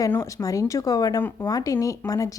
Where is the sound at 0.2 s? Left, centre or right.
Left.